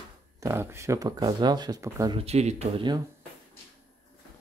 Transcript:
Так, все показал. Сейчас покажу территорию.